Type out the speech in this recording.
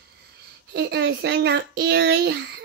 Het is nou eerie.